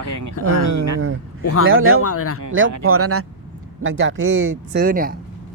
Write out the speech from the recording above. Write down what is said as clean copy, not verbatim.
แพงนี่ เออ มีอีกนะ โอ้ห่างกันเยอะมากเลยนะ แล้วพอแล้วนะ หลังจากที่ซื้อเนี่ย